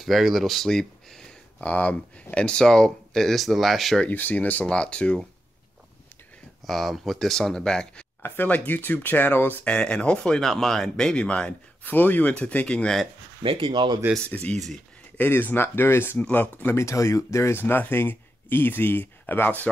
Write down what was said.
Very little sleep. And so this is the last shirt. You've seen this a lot too, with this on the back. I feel like YouTube channels, and hopefully not mine, maybe mine, fool you into thinking that making all of this is easy. It is not. There is, look, let me tell you, there is nothing easy about starting.